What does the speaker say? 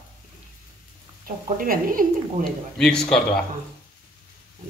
ଚକଟିବାନି, ଏମିତି ଗୋଳେଇ ଦେବା। ମିକ୍ସ କରିଦେବା। ହଁ।